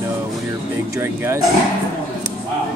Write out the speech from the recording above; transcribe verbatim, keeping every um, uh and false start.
Uh, one of your big Dragon guys?